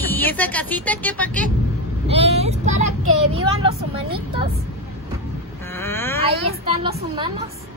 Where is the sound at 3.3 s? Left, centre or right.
Centre.